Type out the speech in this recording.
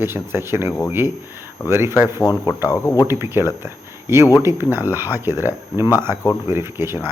ಸೆಕ್ಷನಿಗೆ ಹೋಗಿ verify phone ಕೊಟ್ಟಾಗ OTP ಕೇಳುತ್ತೆ. ಈ OTPನ ಅಲ್ಲಿ ಹಾಕಿದರೆ ನಿಮ್ಮ ಅಕೌಂಟ್ ವೆರಿಫಿಕೇಷನ್.